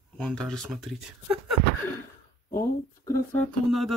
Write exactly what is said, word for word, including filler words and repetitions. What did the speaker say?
Вон даже, смотрите. О, красоту надо.